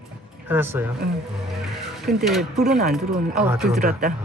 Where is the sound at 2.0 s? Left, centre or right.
Centre.